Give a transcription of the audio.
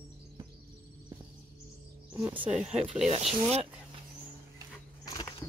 So hopefully that should work.